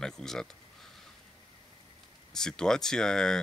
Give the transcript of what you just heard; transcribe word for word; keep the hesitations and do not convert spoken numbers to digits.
Nekog za to. Situacija je